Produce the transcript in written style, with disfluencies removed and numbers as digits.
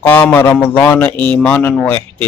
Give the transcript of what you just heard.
قام رمضان ایمانا.